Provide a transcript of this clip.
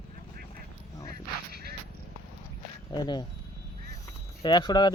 এই নে। 100 টাকা।